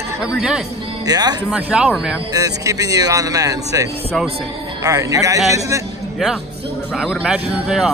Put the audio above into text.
Every day. Yeah? It's in my shower, man. And it's keeping you on the mat and safe. So safe. All right, and you guys using it? Yeah, I would imagine that they are.